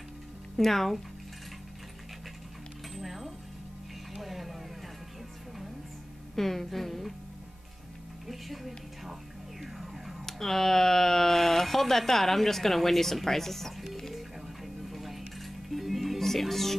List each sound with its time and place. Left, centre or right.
0.6 s speech: centre
3.0 s music: centre
4.1 s a sound: centre
6.3 s speech: centre
8.3 s music: centre
10.2 s speech: centre
14.1 s music: centre
16.2 s speech: centre